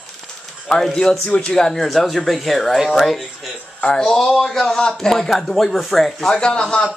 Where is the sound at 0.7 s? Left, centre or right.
Centre.